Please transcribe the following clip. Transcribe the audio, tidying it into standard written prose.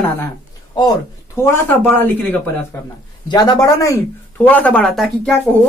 बनाना है और थोड़ा सा बड़ा लिखने का प्रयास करना है, ज्यादा बड़ा नहीं, थोड़ा सा बड़ा, ताकि क्या कहो।